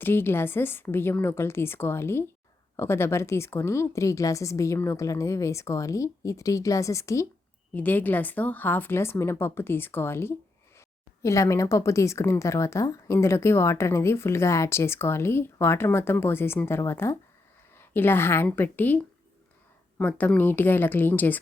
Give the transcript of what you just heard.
3 glasses బియ్యం నూకలు తీసుకోవాలి. ఒక దబర తీసుకొని 3 గ్లాసెస్ బియ్యం నూకలు అనేవి వేసుకోవాలి. ఈ 3 గ్లాసెస్కి ఇదే గ్లాస్తో హాఫ్ గ్లాస్ మినపప్పు తీసుకోవాలి. ఇలా మినపప్పు తీసుకున్న తర్వాత ఇందులోకి వాటర్ అనేది ఫుల్గా యాడ్ చేసుకోవాలి. వాటర్ మొత్తం పోసేసిన తర్వాత ఇలా హ్యాండ్ పెట్టి మొత్తం నీట్గా ఇలా క్లీన్ చేసుకోవాలి.